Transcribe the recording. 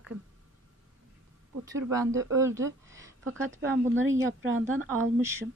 Bakın. Bu tür bende öldü. Fakat ben bunların yaprağından almışım.